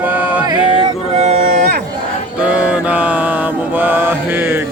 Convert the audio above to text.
Waheguru, Satnam Waheguru.